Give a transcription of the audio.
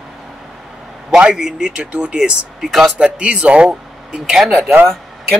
Why we need to do this? Because the diesel in Canada